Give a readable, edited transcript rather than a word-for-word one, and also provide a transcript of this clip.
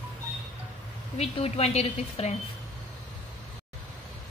ఇవి 220 rupees friends.